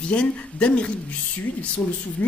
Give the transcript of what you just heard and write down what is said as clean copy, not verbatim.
Viennent d'Amérique du Sud, ils sont le souvenir.